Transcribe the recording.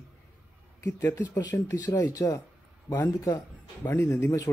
कि 33% तीसरा हिस्सा बांध का पानी नदी में छोड़ा।